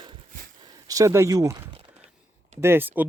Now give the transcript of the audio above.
Ще даю десь.